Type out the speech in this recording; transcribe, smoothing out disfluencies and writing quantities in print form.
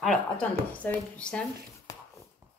Alors, attendez, ça va être plus simple.